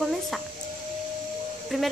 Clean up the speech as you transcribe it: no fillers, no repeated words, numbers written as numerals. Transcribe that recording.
Começar. Primeiro.